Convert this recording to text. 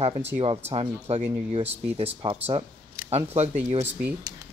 Happen to you all the time, you plug in your USB, this pops up. Unplug the USB.